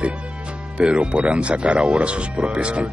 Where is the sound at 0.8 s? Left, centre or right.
Right.